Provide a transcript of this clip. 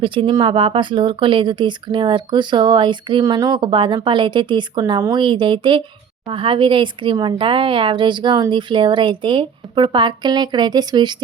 అనిపించింది. మా పాప అసలు ఊరుకోలేదు తీసుకునే వరకు. So ice cream అను ఒక బాదం పాలు అయితే తీసుకున్నాము. ఇదైతే మహావీర్ ఐస్ క్రీమ్ అంట. యావరేజ్ గా ఉంది ఫ్లేవర్ అయితే. ఇప్పుడు పార్క్ వెళ్ళినా ఇక్కడైతే స్వీట్స్.